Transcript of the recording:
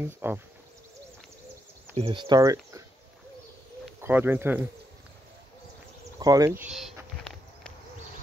Of the historic Codrington College.